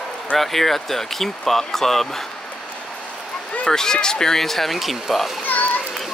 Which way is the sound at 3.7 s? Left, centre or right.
Left.